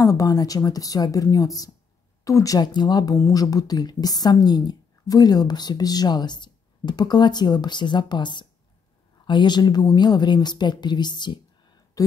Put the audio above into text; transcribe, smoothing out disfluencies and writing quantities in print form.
Бы она, чем это все обернется, тут же отняла бы у мужа бутыль, без сомнения, вылила бы все без жалости, да поколотила бы все запасы. А ежели бы умела время вспять перевести, то